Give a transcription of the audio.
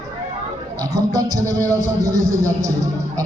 এখনকার ছেলেমেয়েরা সব বিদেশে যাচ্ছে।